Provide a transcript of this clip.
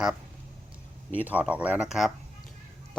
ครับ นี้ถอดออกแล้วนะครับ